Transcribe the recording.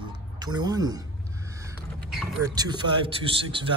21. We're at 2526.